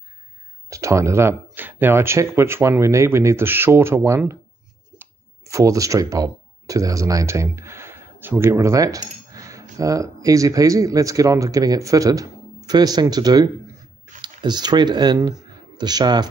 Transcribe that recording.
to tighten it up. Now I check which one we need. We need the shorter one for the Street Bob 2018. So we'll get rid of that. Easy peasy. Let's get on to getting it fitted. First thing to do is thread in the shaft.